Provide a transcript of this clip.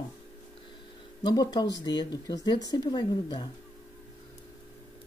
Não botar os dedos, porque os dedos sempre vai grudar.